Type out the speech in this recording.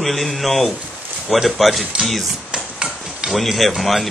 Really know what a budget is when you have money.